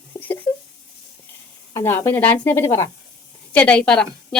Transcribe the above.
അതാ പിന്നെ ഡാൻസിനെ പറ്റി പറ ചേട്ടായി, പറ.